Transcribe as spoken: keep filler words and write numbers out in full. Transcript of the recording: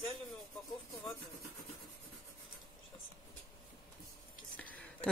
Взяли мы упаковку воды. Сейчас.